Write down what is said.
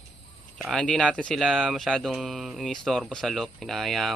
Tsaka hindi natin sila masyadong iniistorbo sa loob. Hinahayaan.